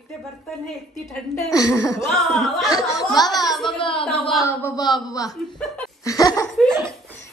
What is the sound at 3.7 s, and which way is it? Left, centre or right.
A child's voice, centre.